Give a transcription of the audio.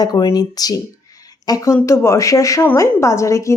করে নিচ্ছি। এখন তো বর্ষার সময় বাজারে।